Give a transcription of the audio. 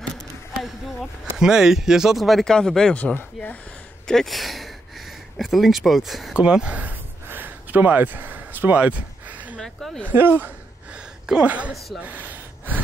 Eigen dorp. Nee, je zat toch bij de KNVB of zo? Ja. Kijk, echt een linkspoot. Kom dan. Speel maar uit. Speel maar uit. Ja, maar dat kan niet. Ja. Kom maar. Alles slap.